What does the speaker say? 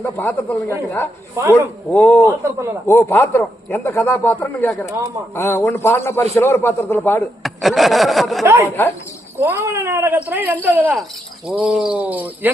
எந்த பாத்திரத்துல கேக்குறா? ஓ ஓ பாத்திரம் எந்த கதாபாத்திரம்னு கேக்குறேன். ஒண்ணு பாடின பரிசுல ஒரு பாத்திரத்துல பாடு. கோவல நாடகத்துல எந்த இதுல? ஓ.